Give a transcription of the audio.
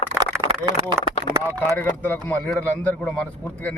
రేపు మా కార్యకర్తలకు, మా లీడర్లందరూ కూడా మనస్ఫూర్తిగా.